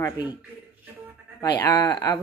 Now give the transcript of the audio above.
Heartbeat. Like, I